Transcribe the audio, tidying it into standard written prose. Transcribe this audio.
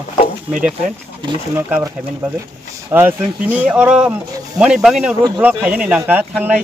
Media friend, tini chwngno cover khaimani bagwi. Chwng tini oro moni bagwino road block khainani nangkha, thangnai.